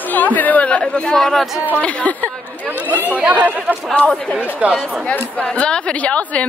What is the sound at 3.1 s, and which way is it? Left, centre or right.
Speech, right.